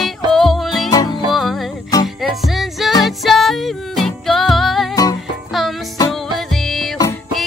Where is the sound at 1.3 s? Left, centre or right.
Centre.